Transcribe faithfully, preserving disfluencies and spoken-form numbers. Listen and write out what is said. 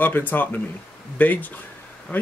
Up and talk to me. They, are